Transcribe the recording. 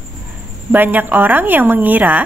Banyak orang yang mengira